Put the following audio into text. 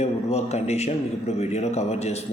Wood work condition మీకు ఇప్పుడు వీడియోలో కవర్ చేస్తున్నాను.